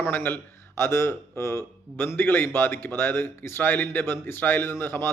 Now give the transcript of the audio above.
ആക്രമണങ്ങൾ അത് ബന്ദികളെയും ബാധിക്കും. അതായത് ഇസ്രായേലിൽ നിന്ന് ഹമാസ്.